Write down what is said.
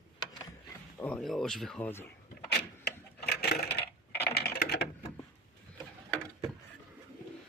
O, już wychodzą.